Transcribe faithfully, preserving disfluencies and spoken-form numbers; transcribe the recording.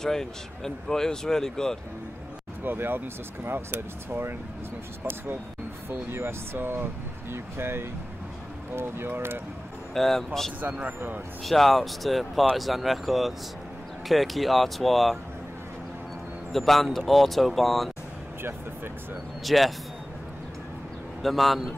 Strange, and but it was really good. Well, the album's just come out, so just touring as much as possible. Full U S tour, U K, all Europe. Um, Partisan Records. Shouts to Partisan Records, Kirky Artois, the band Autobahn, Jeff the Fixer. Jeff, the man.